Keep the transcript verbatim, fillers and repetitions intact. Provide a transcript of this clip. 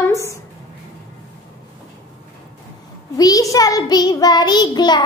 We shall be very glad.